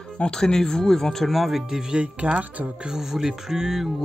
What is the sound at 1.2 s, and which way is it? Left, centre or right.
Speech, centre.